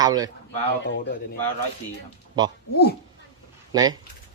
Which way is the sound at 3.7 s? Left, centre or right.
Centre.